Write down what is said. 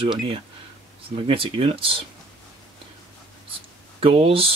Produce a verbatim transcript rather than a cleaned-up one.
We've got in here? Some magnetic units, gauze.